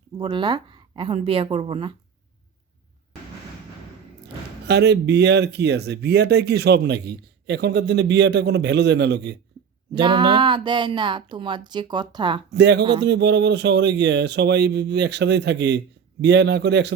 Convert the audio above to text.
বললা এখন বিয়ে করব না। আরে বিয়ার কি আছে, বিয়াটাই কি সব নাকি? এখনকার দিনে বিয়াটা কোনো ভ্যালু দেয় না লোকে, জানো না? না দেয় না, তোমার যে কথা। দেখো গো, তুমি বড় বড় শহরে গিয়ে সবাই একসাথেই থাকে, বিয়া না করে একসাথে।